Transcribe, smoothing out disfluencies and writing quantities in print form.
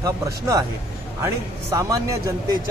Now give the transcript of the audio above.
प्रश्न आहे आणि सामान्य जनतेच्या.